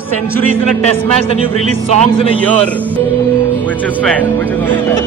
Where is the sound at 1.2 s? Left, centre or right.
Centre.